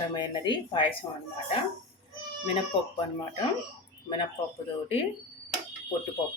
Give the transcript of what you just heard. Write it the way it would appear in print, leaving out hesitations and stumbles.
మైనది పాయసం అన్నమాట. మినప్పప్పు అనమాట. మినప్పప్పుతోటి పొట్టుపప్పు.